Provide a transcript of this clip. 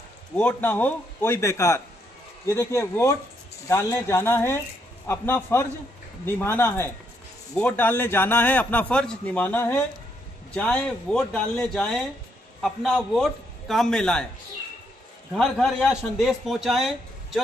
Vote ना हो कोई बेकार। ये देखिए, वोट डालने जाना है, अपना फर्ज निभाना है। वोट डालने जाना है, अपना फर्ज निभाना है। जाएं, वोट डालने जाएं, अपना वोट काम में लाएं। घर घर यह संदेश पहुंचाएं।